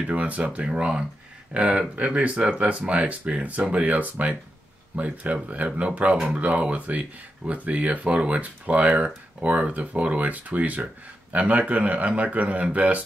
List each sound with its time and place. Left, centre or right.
0.0 s speech: right